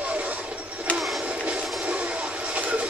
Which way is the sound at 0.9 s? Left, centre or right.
Left.